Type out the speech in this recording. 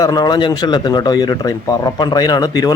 എറണാകുളം ജംഗ്ഷനിലെത്തും കേട്ടോ ഈ ഒരു ട്രെയിൻ. പറപ്പൻ ട്രെയിനാണ്.